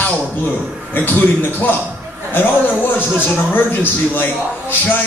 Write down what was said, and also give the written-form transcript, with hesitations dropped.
Tower blue, including the club. And all there was was an emergency light shining.